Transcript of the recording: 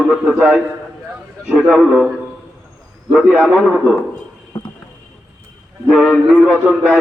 করতে চাই, সেটা হলো যদি এমন হতো যে নির্বাচন ব্যয়।